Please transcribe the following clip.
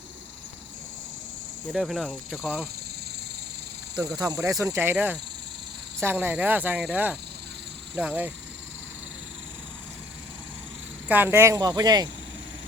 นี่เด้อพี่น้องเจ้าของ ต้นกระท่อมบ่ได้สนใจเด้อ สั่งได้เด้อ สั่งได้เด้อ พี่น้องเอ้ย ก้านแดงบ่พ่อใหญ่